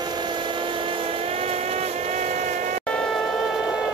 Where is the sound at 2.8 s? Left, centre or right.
Centre.